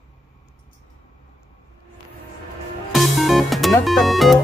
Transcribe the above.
Nagtagpo